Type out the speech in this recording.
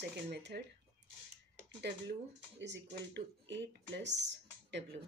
Second method, W is equal to 8 plus W.